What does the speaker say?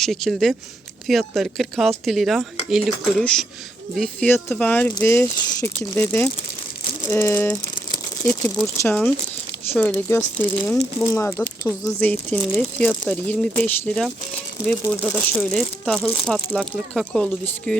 Şekilde fiyatları 46 lira 50 kuruş bir fiyatı var ve şu şekilde de Eti Burçak'ın şöyle göstereyim. Bunlar da tuzlu zeytinli, fiyatları 25 lira ve burada da şöyle tahıl patlaklı kakaolu bisküvi.